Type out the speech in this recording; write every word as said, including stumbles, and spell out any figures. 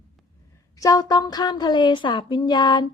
เจ้าต้องข้ามทะเลสาบวิญญาณ